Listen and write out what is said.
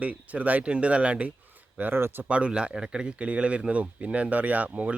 ചെറുതായിട്ടുണ്ട് എന്നല്ലാണ്ട് വേറെ ഒരു ഒച്ചപ്പാടുമില്ല. ഇടയ്ക്കിടയ്ക്ക് കിളികൾ വരുന്നതും പിന്നെ എന്താ പറയുക, മുകളിൽ.